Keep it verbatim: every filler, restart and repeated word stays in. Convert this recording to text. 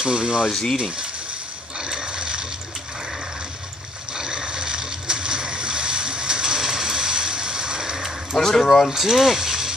Moving while he's eating. I'm just gonna run. Dick!